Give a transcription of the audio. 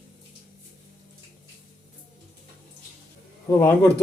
അപ്പോൾ വാങ്ങ് കൊടുത്തു.